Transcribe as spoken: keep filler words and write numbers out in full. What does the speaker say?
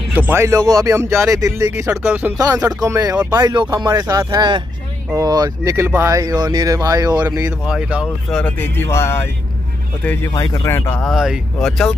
तो भाई लोगों अभी हम जा रहे हैं दिल्ली की सड़कों, सुनसान सड़कों में, और भाई लोग हमारे साथ हैं, और निखिल भाई और नीरज भाई और अमनीत भाई, राहुल सर, तेजी भाई और तेजी भाई कर रहे हैं भाई। और चल।